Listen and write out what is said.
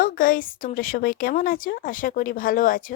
Guys, তোমরা সবাই কেমন আছো? আশা করি ভালো আছো।